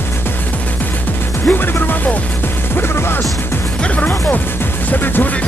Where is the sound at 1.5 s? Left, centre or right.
Left.